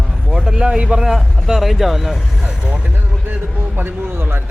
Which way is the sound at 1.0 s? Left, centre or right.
Centre.